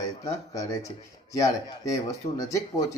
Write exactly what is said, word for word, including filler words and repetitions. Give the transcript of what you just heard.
પ્રયત્ન કરે છે. જ્યારે તે વસ્તુ નજીક પહોંચી.